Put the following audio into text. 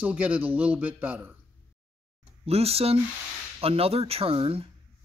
Will get it a little bit better. Loosen another turn.